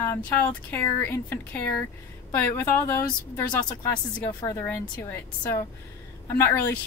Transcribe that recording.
child care, infant care, but with all those, there's also classes to go further into it. So I'm not really